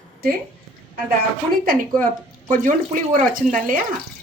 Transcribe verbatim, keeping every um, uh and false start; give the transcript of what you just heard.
அந்த புளி தண்ணி கொஞ்சோண்டு புளி ஊற வச்சுருந்தேன் இல்லையா?